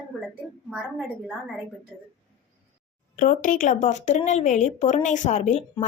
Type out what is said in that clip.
குளத்தில் மரம் நடு விழா நடைபெற்றது. Rotary club of Tirunelveli Porunai சார்பில்.